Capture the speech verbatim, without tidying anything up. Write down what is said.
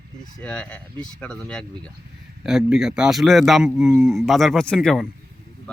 তিরিশ আহ, বিশ কাঠা জমি, এক বিঘা। এক বিঘা। তা আসলে দাম উম, বাজার পাচ্ছেন কেমন?